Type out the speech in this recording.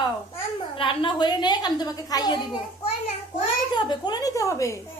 রান্না হয়ে নে, আমি তোমাকে খাইয়ে দিব। কোলে নিতে হবে, কোলে নিতে হবে।